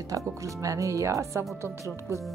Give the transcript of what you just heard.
Tako kroz mene i ja samo u tom trenutku uzmem.